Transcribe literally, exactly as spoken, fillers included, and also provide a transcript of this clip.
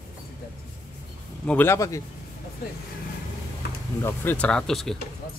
Mobil apa, Ki? Honda Freed seratus, Ki.